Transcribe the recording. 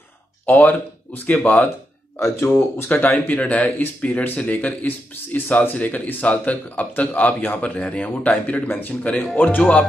और उसके बाद जो उसका टाइम पीरियड है, इस पीरियड से लेकर इस साल से लेकर इस साल तक अब तक आप यहाँ पर रह रहे हैं, वो time period mention करें। और जो आप।